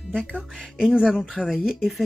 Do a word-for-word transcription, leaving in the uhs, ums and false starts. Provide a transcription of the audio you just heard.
D'accord? Et nous allons travailler effectivement.